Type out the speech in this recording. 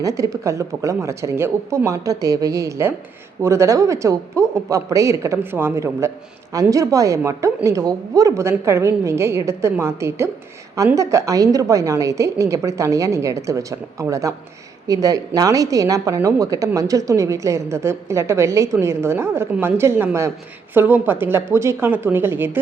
திருப்பி கல்லுப்புக்களை மறைச்சிருங்க. உப்பு மாற்ற தேவையே இல்லை. ஒரு தடவை வச்ச உப்பு உப்பு அப்படியே இருக்கட்டும் சுவாமி ரூமில். 5 ரூபாயை மட்டும் நீங்கள் ஒவ்வொரு புதன்கிழமையும் நீங்கள் எடுத்து மாற்றிட்டு அந்த 5 ரூபாய் நாணயத்தை நீங்கள் எப்படி தனியாக நீங்கள் எடுத்து வச்சிடணும். அவ்வளோதான். இந்த நாணயத்தை என்ன பண்ணணும், உங்கள்கிட்ட மஞ்சள் துணி வீட்டில் இருந்தது, இல்லாட்ட வெள்ளை துணி இருந்ததுன்னா அதற்கு மஞ்சள் நம்ம சொல்வோம் பார்த்தீங்களா, பூஜைக்கான துணிகள் எது.